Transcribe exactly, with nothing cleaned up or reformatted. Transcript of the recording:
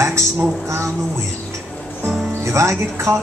Black smoke on the wind. If I get caught.